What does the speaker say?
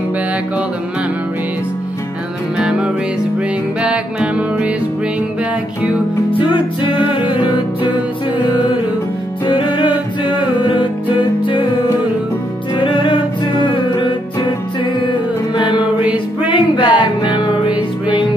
Back all the memories, and the memories bring back, memories bring back you. Memories bring back, memories bring.